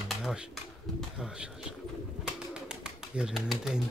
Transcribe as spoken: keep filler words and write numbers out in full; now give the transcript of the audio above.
Yavaş. Yavaş yavaş. Yerine de.